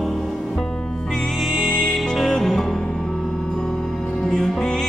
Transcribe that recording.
Fingerò mia.